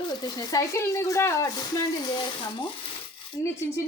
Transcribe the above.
వచ్చేసినాయి. సైకిల్ని కూడా డిస్మాండిల్ చేసేసాము. అన్ని చిన్న చిన్న.